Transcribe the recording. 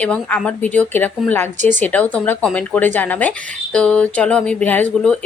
এবং আমার ভিডিও কীরকম লাগছে সেটাও তোমরা কমেন্ট করে জানাবে। তো চলো আমি ঢ্যাঁড়সগুলো।